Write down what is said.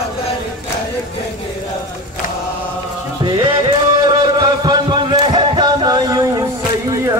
बेगोर कफन रहता न यूं सैयद।